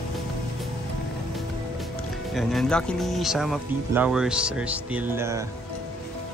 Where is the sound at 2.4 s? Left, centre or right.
Centre.